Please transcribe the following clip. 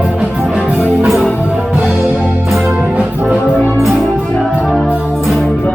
ไม่ว่าอะไรมัน